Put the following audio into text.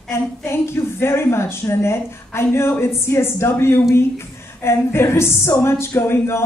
And thank you very much, Nanette. I know it's CSW week and there is so much going on.